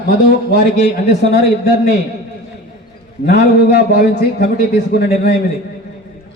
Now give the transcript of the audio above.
మధు వారికి అందిస్తున్నారు. ఇద్దరిని నాలుగుగా భావించి కమిటీ తీసుకున్న నిర్ణయం ఇది.